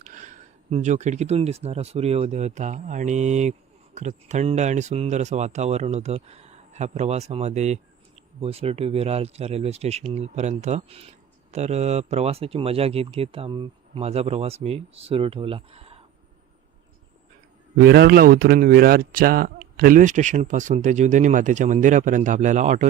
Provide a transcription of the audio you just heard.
जो खिडकीतून दिसणारा सूर्योदय होता आणि खरंच थंड आणि सुंदर असं वातावरण होतं ह्या प्रवासामध्ये बोईसर टू विरारच्या रेल्वे स्टेशनपर्यंत. तर प्रवासाची मजा घेत घेत माझा प्रवास मी सुरू ठेवला. विरारला उतरून विरारच्या रेल्वे स्टेशनपासून ते जीवदानी मातेच्या मंदिरापर्यंत आपल्याला ऑटो.